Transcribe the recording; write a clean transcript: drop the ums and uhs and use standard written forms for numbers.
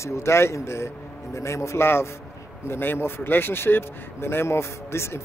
You'll die in the name of love, in the name of relationships, in the name of this.